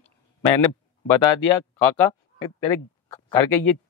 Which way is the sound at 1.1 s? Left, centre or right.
Left.